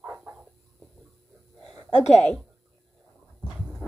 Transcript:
Okay.